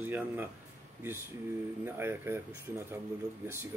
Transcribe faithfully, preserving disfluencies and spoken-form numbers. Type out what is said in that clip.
Yanına biz e, ne ayak ayak üstüne atabilirdik, ne sigara.